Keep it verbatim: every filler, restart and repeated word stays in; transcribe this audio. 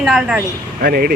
Already. ఆయన AD?